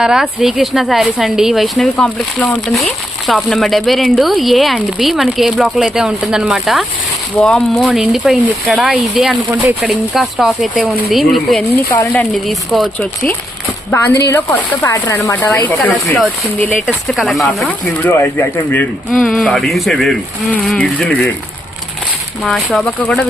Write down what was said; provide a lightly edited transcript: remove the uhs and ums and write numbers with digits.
శ్రీకృష్ణ శారీస్ అండి. వైష్ణవి కాంప్లెక్స్ లో ఉంటుంది. Shop number 72 A and B. మనకి ఏ బ్లాక్ లో అయితే ఉంటుందన్నమాట. వామ్మో, నిండిపోయింది ఇక్కడ. ఇదే అనుకుంటే ఇక్కడ ఇంకా స్టాక్ అయితే ఉంది. మీకు ఎన్ని కావాలంటే అన్ని తీసుకోవచ్చు వచ్చి. బాందినీలో కొత్త ప్యాటర్న్ అనమాట. లైట్ కలర్స్ లో వచ్చింది, లేటెస్ట్ కలెక్షన్. మొన్న అక్కకి ఇచ్చిన వీడియో ఐదు ఐటమ్ వేరు, ఆ డిజైన్సే వేరు, ఈ డిజైన్ వేరు. మా శోభక్క కూడా.